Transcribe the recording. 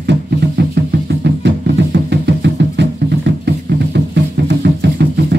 (no speech)